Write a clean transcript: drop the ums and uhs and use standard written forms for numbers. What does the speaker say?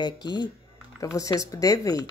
Aqui, pra vocês poderem ver.